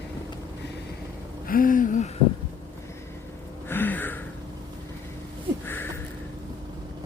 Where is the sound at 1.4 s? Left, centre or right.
Left.